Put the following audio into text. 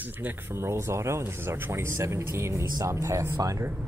This is Nick from Rowles Auto, and this is our 2017 Nissan Pathfinder.